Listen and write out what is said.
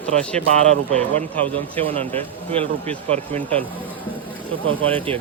1712 रुपये, ₹1712 per quintal. Super quality.